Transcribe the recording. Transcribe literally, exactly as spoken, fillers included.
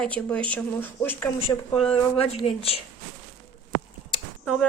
Słuchajcie, bo jeszcze uszka muszę pokolorować, więc... Dobra.